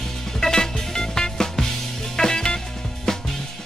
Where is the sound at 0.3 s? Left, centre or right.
Centre.